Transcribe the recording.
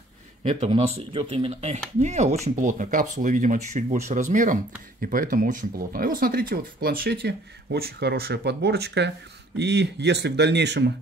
Это у нас идет именно... Не, очень плотно. Капсула, видимо, чуть-чуть больше размером, и поэтому очень плотно. И вот смотрите, вот в планшете очень хорошая подборочка. И если в дальнейшем